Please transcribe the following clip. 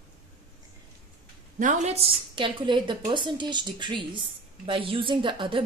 Now let's calculate the percentage decrease by using the other